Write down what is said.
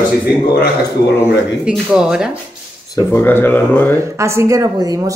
Casi 5 horas que estuvo el hombre aquí. 5 horas. Se fue casi a las 9. Así que no pudimos.